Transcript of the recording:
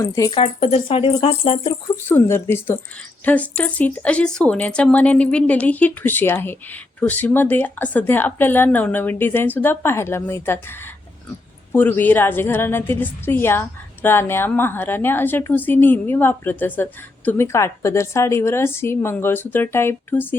कोणत्याही काठपदर साडीवर घातला तर खूप सुंदर दिसतो. ठसठशीत अशी सोन्याच्या मण्याने विणलेली ही ठुशी आहे. ठुशीमध्ये सध्या आपल्याला नवनवीन डिझाईनसुद्धा पाहायला मिळतात. पूर्वी राजघराण्यातील स्त्रिया, राण्या, महाराण्या अशा ठुसी नेहमी वापरत असत. तुम्ही काठपदर साडीवर अशी मंगळसूत्र टाईप ठुसी.